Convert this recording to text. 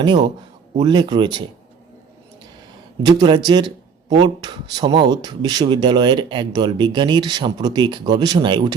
পুরাণেও উল্লেখ রয়েছে। যুক্তরাজ্যের পোর্টসমাউথ বিশ্ববিদ্যালয়ের একদল বিজ্ঞানীর সাম্প্রতিক গবেষণায় উঠে